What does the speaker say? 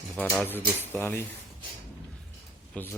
Dwa razy dostali. Po